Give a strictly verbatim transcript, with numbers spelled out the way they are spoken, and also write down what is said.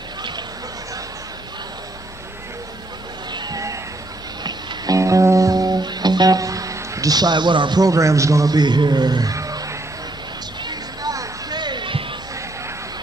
Decide what our program's gonna be here.